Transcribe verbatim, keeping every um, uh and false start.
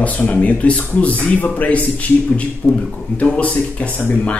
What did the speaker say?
Relacionamento exclusiva para esse tipo de público. Então você que quer saber mais